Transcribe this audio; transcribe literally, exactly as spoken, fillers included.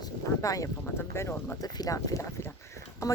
Yüzünden ben yapamadım, ben olmadı filan filan filan. Ama